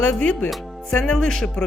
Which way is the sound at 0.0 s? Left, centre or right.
Left.